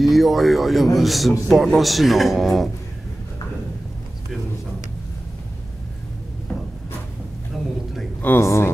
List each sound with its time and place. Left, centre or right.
0.0 s speech: centre
7.5 s a sound: centre
8.2 s speech: left